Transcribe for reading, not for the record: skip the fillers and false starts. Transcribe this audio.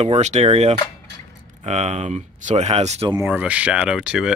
The worst area. So it has still more of a shadow to it.